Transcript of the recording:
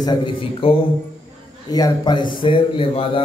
Sacrificó y al parecer le va a dar.